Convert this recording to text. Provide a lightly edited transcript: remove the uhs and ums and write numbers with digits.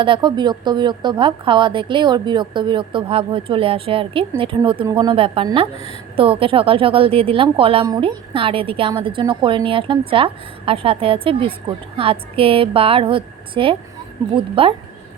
দেখো বিরক্ত বিরক্ত ভাব, খাওয়া দেখলেই ওর বিরক্ত বিরক্ত ভাব হয়ে চলে আসে আর কি, এটা নতুন কোনো ব্যাপার না। তো ওকে সকাল সকাল দিয়ে দিলাম কলা মুড়ি, আর এদিকে আমাদের জন্য করে নিয়ে আসলাম চা, আর সাথে আছে বিস্কুট। আজকে বার হচ্ছে বুধবার।